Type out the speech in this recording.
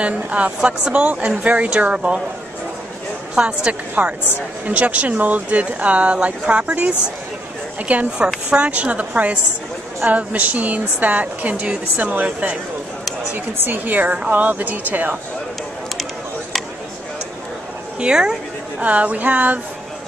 Flexible and very durable plastic parts, injection molded like properties, again for a fraction of the price of machines that can do the similar thing. So you can see here all the detail. Here we have